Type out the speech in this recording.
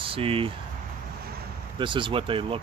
See, this is what they look